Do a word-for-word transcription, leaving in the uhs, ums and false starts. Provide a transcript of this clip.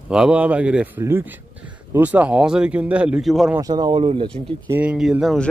Лобовой обогрев, lyuk. Do'stlar, hozirgi kunda lyuki bor mashinani olaveringlar, chunki keyingi yildan уже.